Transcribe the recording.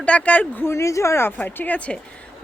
টাকার ঘূর্ণিঝড় অফার, ঠিক আছে?